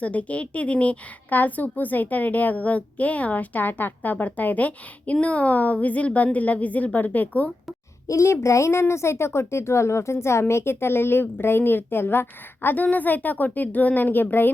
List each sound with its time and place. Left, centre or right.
0.0 s a woman's voice: left
8.0 s a child's voice: left